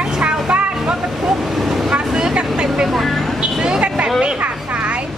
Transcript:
ชาวบ้านรถบรรทุกมาซื้อกันเต็มไปหมด ซื้อกันแบบไม่ขาดสาย